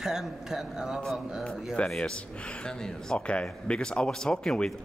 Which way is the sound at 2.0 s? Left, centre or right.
Centre.